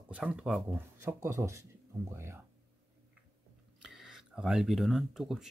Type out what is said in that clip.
상토하고 섞어서 놓은 거예요. 각 알비료는 조금씩.